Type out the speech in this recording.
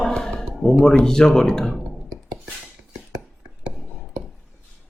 뭐뭐를 잊어버리다.